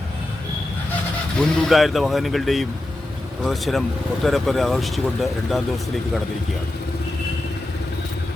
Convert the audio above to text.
മുൻപുണ്ടായിരുന്ന വാഹനങ്ങളുടെയും പ്രദർശനം ഒട്ടേറെ പേരെ ആകർഷിച്ചുകൊണ്ട് രണ്ടാം ദിവസത്തിലേക്ക് കടന്നിരിക്കുകയാണ്.